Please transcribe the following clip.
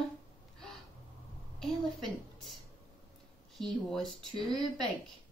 Elephant. He was too big.